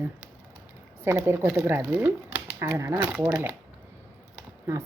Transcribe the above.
சில பேருக்கு ஒத்துக்கிறாது, அதனால் நான் போடலை. நான்.